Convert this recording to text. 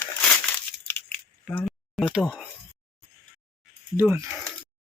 Parang ito. Doon.